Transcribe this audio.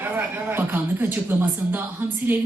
Bakanlık açıklamasında hamsilerin